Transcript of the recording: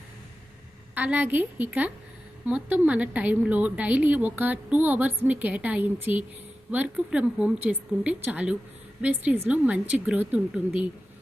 అలాగే ఇక మొత్తం మన టైంలో డైలీ ఒక 2 అవర్స్ని కేటాయించి work from home చేసుకుంటే చాలు, వెస్టీజ్లో మంచి గ్రోత్ ఉంటుంది.